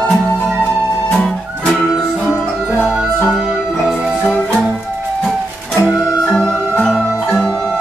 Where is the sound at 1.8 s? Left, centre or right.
Centre.